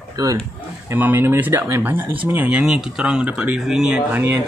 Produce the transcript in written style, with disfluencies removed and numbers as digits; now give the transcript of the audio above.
Betul. Memang menu-menu sedap. Banyak ni sebenarnya. Yang ni kita orang dapat review ni. Ha, ni yang.